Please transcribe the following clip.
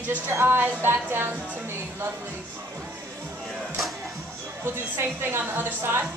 Just your eyes back down to me. Lovely. We'll do the same thing on the other side.